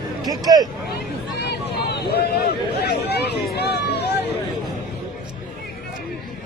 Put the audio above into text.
Quique.